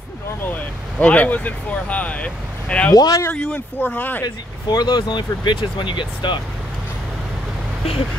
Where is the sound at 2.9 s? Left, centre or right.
Left.